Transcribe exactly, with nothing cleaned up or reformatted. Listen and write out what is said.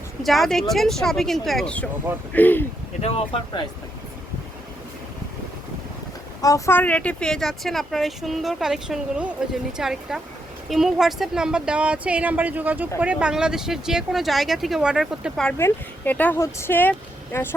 যা দেখছেন সবই কিন্তু একশো। এটা অফার প্রাইস থাকছে। অফার রেটে পেয়ে যাচ্ছেন আপনার এই সুন্দর কালেকশনগুলো। ওই যে নিচে আরেকটা imo WhatsApp number দেওয়া আছে, এই নাম্বারে যোগাযোগ করে বাংলাদেশের যে কোনো জায়গা থেকে অর্ডার করতে পারবেন। এটা হচ্ছে।